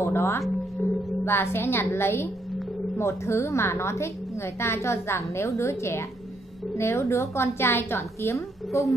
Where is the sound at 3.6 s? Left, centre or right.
Left.